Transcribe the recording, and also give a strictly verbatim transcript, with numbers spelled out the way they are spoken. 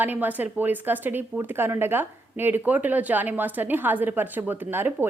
Johnny master police custody పూర్తి కానుండగా నేడు కోర్టులో జానీ మాస్టర్ ని హాజరుపరచబోతున్నారు.